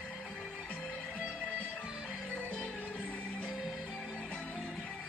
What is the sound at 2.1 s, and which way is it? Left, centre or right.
Music, left.